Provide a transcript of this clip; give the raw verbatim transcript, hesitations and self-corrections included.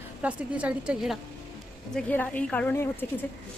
Plastic দিয়ে চারিদিকটা ঘেরা, যে ঘেরা এই কারণে হচ্ছে কি যে।